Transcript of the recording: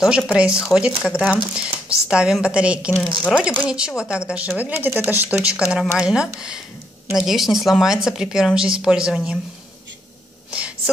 Что же происходит, когда вставим батарейки? Вроде бы ничего так даже выглядит эта штучка нормально. Надеюсь, не сломается при первом же использовании.